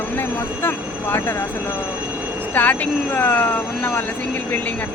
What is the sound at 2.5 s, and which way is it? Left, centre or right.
Speech, left.